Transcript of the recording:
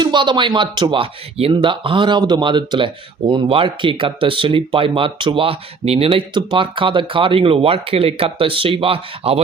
ஆசீர்வாதமாய் மாற்றுவார். இந்த 6வது மாதத்துல உன் வாழ்க்கையை கர்த்தர் செழிப்பாய் மாற்றுவார். நீ நினைத்து பார்க்காத காரியங்கள் வாழ்க்கையில கர்த்தர் செய்வார். அவர்.